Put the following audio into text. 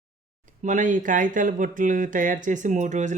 మనం ఈ కాగితాల బుట్టలు తయారు చేసి 3 రోజులు.